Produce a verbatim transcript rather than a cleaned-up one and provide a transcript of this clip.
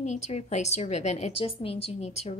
You need to replace your ribbon. It just means you need to